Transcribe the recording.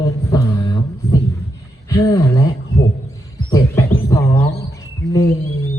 น3 4 5และ6 7 8ที่2 1